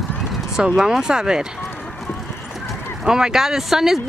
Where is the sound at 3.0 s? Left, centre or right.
Centre.